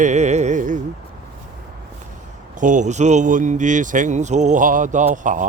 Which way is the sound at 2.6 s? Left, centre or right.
Right.